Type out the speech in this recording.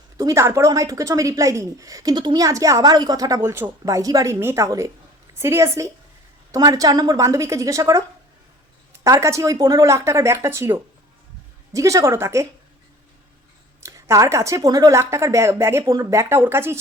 তুমি তারপরেও আমায় ঠুকেছো, আমি রিপ্লাই দিইনি, কিন্তু তুমি আজকে আবার ওই কথাটা বলছো, বাইজি বাড়ির মেয়ে। তাহলে সিরিয়াসলি তোমার 4 নম্বর বান্ধবীকে জিজ্ঞাসা করো, তার কাছে ওই 15 লাখ টাকার ব্যাগটা ছিল, জিজ্ঞাসা করো তাকে। তার কাছে 15 লাখ টাকার ব্যাগটা ওর কাছেই।